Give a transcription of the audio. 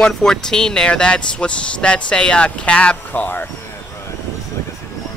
114 there, that's a cab car. Yeah, right. Looks like I see the